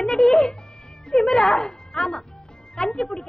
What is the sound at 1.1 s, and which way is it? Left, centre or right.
A child's voice, centre.